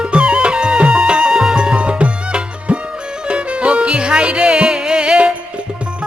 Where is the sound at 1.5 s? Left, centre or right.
Right.